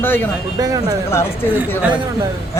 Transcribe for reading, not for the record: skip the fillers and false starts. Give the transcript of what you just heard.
Food എങ്ങനെ ഉണ്ടായിരുന്നു? Arrest ചെയ്തിട്ട്.